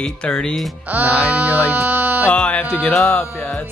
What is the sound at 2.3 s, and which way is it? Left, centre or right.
Speech, centre.